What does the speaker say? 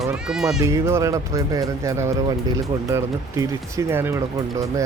അവർക്ക് മതി എന്ന് പറയണ അത്രയും നേരം ഞാൻ അവരെ വണ്ടിയിൽ കൊണ്ടു നടന്ന് തിരിച്ച് ഞാനിവിടെ കൊണ്ടുവന്ന്.